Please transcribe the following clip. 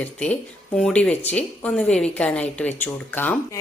ചേർത്ത് മൂടി വെച്ച് ഒന്ന് വേവിക്കാനായിട്ട് വെച്ച് കൊടുക്കാം.